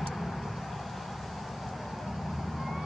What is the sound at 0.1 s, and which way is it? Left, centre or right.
Vehicle, centre.